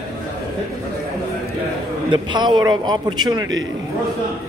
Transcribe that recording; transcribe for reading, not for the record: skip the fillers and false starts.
The power of opportunity.